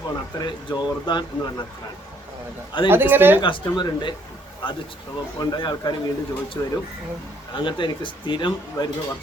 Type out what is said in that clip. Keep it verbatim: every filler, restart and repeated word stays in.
പോണ അത്ര ജോർദാൻ എന്ന് പറഞ്ഞ അത്തറാണ്. അത് എനിക്ക് സ്ഥിരം കസ്റ്റമർ ഉണ്ട്. അത് കൊണ്ടുപോയ ആൾക്കാർ വീണ്ടും ചോദിച്ചു വരും. അങ്ങനത്തെ എനിക്ക് സ്ഥിരം വരുന്ന കുറച്ച്.